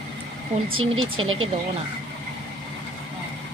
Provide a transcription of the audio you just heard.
ফুল চিংড়ি ছেলেকে দেবো না।